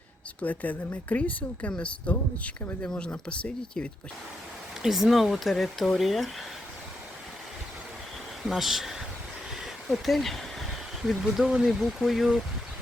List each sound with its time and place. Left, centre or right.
0.4 s speech: left
4.8 s speech: centre
8.4 s speech: centre